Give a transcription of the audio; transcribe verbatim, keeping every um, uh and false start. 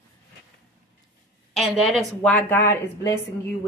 And that is why God is blessing you.